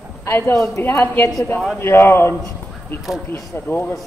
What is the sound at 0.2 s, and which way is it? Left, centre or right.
A man's voice, left.